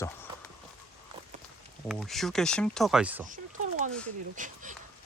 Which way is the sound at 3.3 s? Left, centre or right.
Right.